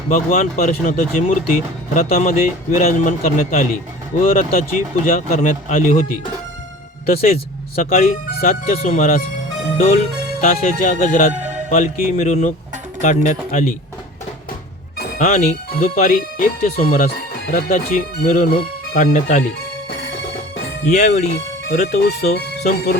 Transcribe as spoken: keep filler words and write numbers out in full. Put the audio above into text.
भगवान पार्श्वनाथाची मूर्ती रथामध्ये विराजमान करण्यात आली व रथाची पूजा करण्यात आली होती. तसेच सकाळी सातच्या सुमारास ढोल ताशाच्या गजरात पालखी मिरवणूक काढण्यात आली आणि दुपारी एकच्या सुमारास रथाची मिरवणूक काढण्यात आली. यावेळी रथोत्सव संपूर्ण.